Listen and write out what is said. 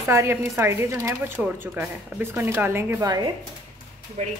सारी अपनी साइडें जो हैं वो छोड़ चुका है। अब इसको निकालेंगे बाहर। बड़ी।